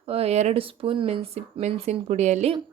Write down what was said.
2 spoon ಮೆಣಸಿನ ಪುಡಿಯಲ್ಲಿ.